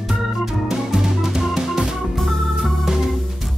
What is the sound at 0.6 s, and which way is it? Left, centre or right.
Music, centre.